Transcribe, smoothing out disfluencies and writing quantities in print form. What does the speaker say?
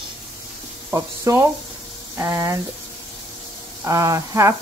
Of salt and half.